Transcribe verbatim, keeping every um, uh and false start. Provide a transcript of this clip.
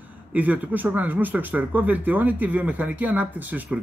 Ιδιωτικούς οργανισμούς στο εξωτερικό βελτιώνει τη βιομηχανική ανάπτυξη της Τουρκίας.